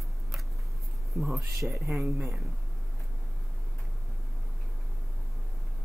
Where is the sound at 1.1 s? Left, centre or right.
Centre.